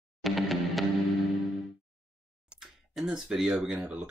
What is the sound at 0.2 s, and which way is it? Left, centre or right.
Music, centre.